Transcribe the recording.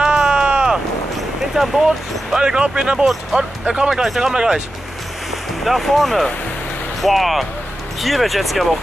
Hinterm Boot. Leute, glaubt mir, hinterm Boot. Und da kommen wir gleich, da kommen wir gleich. Da vorne. Boah. Hier wäre Jetski aber auch.